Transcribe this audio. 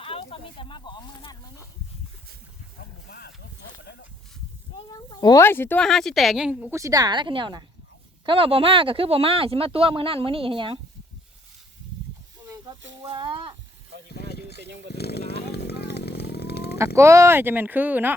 เอาก็มีแต่มาบอกมื้อนั้นมื้อนี้ โอ้ย สิตั๋วหาสิแตกหยัง กูสิด่าแล้วคันแนวน่ะ คันว่าบ่มาก็คือบ่มา สิมาตั๋วมื้อนั้นมื้อนี้เฮ็ดหยัง บ่แม่นเขาตั๋ว เขาสิมาอยู่แต่ยังบ่ถึงเวลา อะโก้ย จะแม่นคือเนาะ